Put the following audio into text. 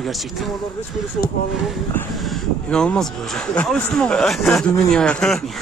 Gerçekten. Oralarda hiç böyle soğuk havalar olmuyor. İnanılmaz bir hoca. Alıştım ama. Gördüğüm en iyi ayak tekniği.